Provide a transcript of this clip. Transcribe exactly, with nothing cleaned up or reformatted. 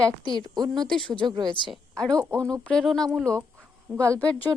ব্যক্তির উন্নতির সুযোগ রয়েছে। আরও অনুপ্রেরণামূলক গল্পের জন্য।